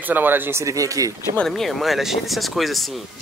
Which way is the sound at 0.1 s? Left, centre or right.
Right.